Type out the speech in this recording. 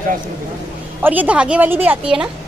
और ये धागे वाली भी आती है ना?